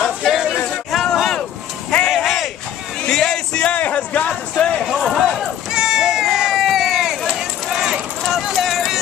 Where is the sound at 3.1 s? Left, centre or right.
Centre; by 4.4 s left.